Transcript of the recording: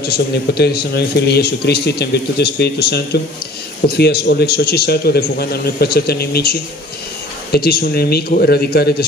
Omnipotens Noi Filii Iesu Christi, et in virtute Spiritus Sanctum, ut fias oleo exorcisato, defuganda noi pacata nimici, et isum inimico eradicare.